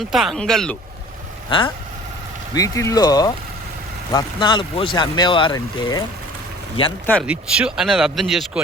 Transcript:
అంగళ్ళు, వీటిల్లో రత్నాలు పోసి అమ్మేవారంటే ఎంత రిచ్ అనేది అర్థం చేసుకోండి.